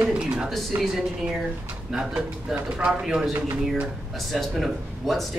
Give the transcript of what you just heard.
View, not the city's engineer, not the property owner's engineer, assessment of what state.